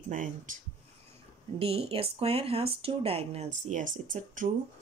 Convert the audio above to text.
D. A square has two diagonals. Yes, it's a true.